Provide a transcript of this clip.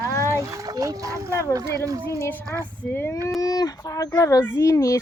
এই পাগলা রোজে এরম জিনিস আছে, পাগলার জিনিস।